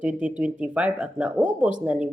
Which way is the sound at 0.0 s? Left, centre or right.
Centre.